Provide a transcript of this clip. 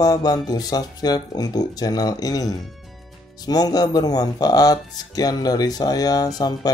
Bantu subscribe untuk channel ini. Semoga bermanfaat. Sekian dari saya, sampai.